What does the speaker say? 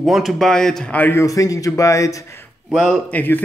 Want to buy it? Are you thinking to buy it? Well, if you